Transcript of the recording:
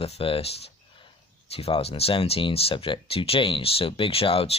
The 1st, 2017, subject to change. So big shout out